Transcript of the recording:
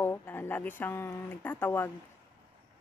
Lagi siyang nagtatawag.